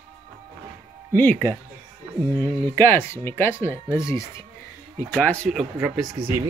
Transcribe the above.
Mica, micáceo, micáceo não existe. Micáceo, eu já pesquisei.